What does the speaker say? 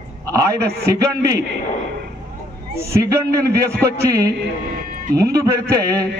ఆయన సిగండిని తీసుకొచ్చి ముందు పెడితే.